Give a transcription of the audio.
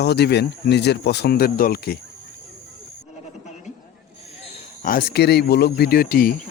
দিবেন নিজের পছন্দের দলকে। আজকের এই ব্লগ ভিডিওটি।